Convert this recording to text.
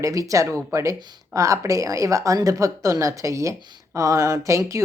વિચારવું પડે. આપણે એવા અંધભક્તો ન થઈએ. Thank you.